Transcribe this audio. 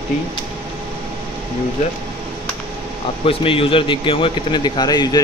T user, आपको इसमें user दिख गए होंगे कितने दिखा रहे हैं यूज़र।